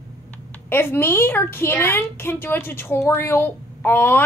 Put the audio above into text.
If me or Keenan can do a tutorial on.